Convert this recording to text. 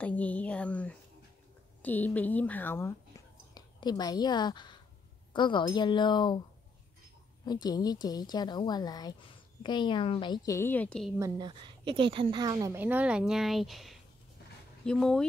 Tại vì chị bị viêm họng thì Bảy có gọi Zalo nói chuyện với chị, trao đổi qua lại. Cái Bảy chỉ cho chị mình cái cây thanh thao này, Bảy nói là nhai với muối.